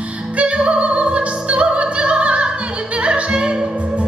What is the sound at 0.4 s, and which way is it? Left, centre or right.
Opera, right.